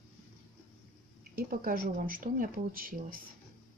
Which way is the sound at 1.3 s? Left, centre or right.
Right.